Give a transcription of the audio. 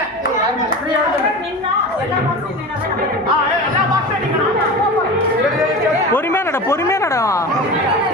பொறுமையா நட, பொறுமையா நட.